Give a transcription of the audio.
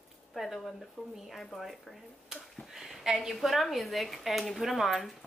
By the wonderful me. I bought it for him. And you put on music and you put them on.